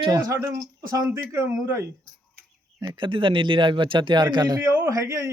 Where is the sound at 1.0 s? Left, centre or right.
Right.